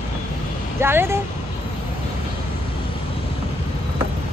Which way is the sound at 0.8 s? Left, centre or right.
Centre.